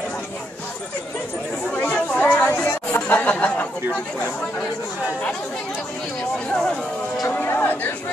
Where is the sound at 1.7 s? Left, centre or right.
Centre.